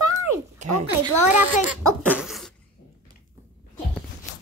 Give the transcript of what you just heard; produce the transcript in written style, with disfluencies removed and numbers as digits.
Fine. Okay, blow it up. Oh. Okay.